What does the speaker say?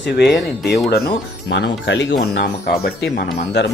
అని దేవుడను మనం కలిగి ఉన్నాము కాబట్టి మనమందరం.